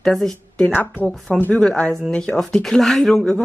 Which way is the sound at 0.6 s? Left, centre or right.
Left.